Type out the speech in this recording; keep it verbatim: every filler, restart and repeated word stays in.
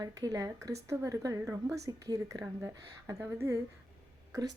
வாழ்க்கையில் கிறிஸ்தவர்கள் ரொம்ப சிக்கி இருக்கிறாங்க. அதாவது கிறிஸ்.